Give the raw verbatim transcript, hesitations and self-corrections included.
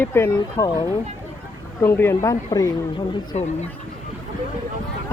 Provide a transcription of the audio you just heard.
นี่เป็นของ โรงเรียนบ้านปริงท่านผู้ชม